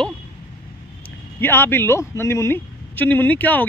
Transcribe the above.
ये आप भी लो नन्ही मुन्नी चुन्नी मुन्नी, क्या हो?